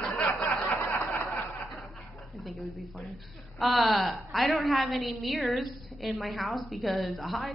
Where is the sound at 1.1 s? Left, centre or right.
Left.